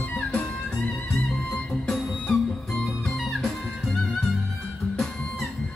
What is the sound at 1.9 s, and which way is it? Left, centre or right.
Music, centre.